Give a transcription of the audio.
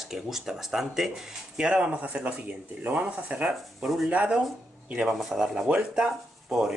Que gusta bastante. Y ahora vamos a hacer lo siguiente. Lo vamos a cerrar por un lado y le vamos a dar la vuelta por